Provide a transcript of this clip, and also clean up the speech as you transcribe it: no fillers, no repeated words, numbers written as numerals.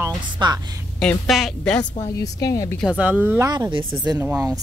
Spot. In fact, that's why you scan, because a lot of this is in the wrong